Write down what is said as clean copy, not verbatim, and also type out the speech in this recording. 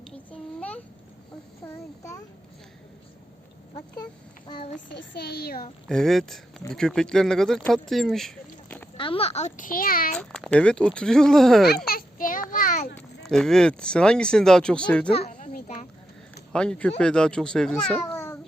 Bizimle oturdu. Bakın babası şey yok. Evet, bu köpekler ne kadar tatlıymış. Ama oturuyor. Evet, oturuyorlar. Var. Evet, sen hangisini daha çok sevdin? Bir de. Hangi köpeği daha çok sevdin sen?